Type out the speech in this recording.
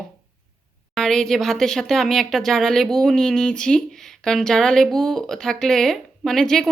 আর এই যে ভাতের সাথে আমি একটা জারা লেবুও নিয়ে নিয়েছি, কারণ জারা লেবু থাকলে মানে যে